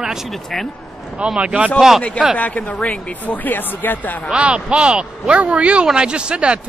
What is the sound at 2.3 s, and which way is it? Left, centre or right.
Speech, left.